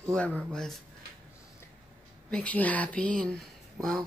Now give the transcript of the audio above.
Whoever it was. Makes you happy, and, well,